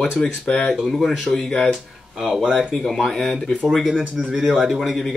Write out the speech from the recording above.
What to expect. Let me go and show you guys what I think on my end. Before we get into this video, I do want to give you